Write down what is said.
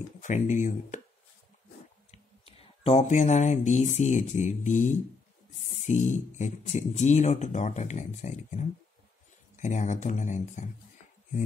Front view കിട്ടും. Top view എന്താണ്? DCH, DCH ജിയിലോട്ട് dotted lines ആയിരിക്കണം, കാര്യം അകത്തുള്ള ലൈൻസാണ്.